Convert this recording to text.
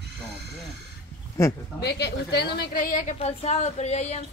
Ve que usted no me creía que para el sábado, pero yo ahí en